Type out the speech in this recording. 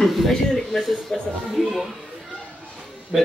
Imagina ele começa a se passar por mim.